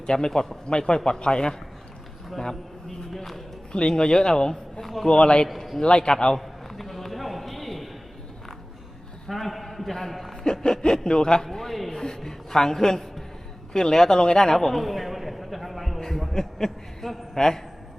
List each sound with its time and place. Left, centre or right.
0.0 s a woman's voice: left
0.7 s speech: left
3.7 s speech: left
4.8 s a sound: centre
5.0 s a man's voice: left
5.5 s a man's voice: centre
5.8 s speech: left
6.4 s a sound: centre
9.3 s a man's voice: centre
10.4 s a woman's voice: left; by 16.0 s centre
16.0 s a sound: centre
16.3 s a woman's voice: centre